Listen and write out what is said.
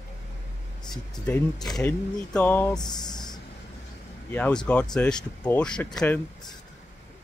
Seit wann kenne ich das? Ich habe sogar zuerst den Porsche kennt.